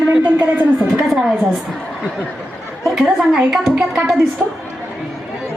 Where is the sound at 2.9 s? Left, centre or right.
Centre.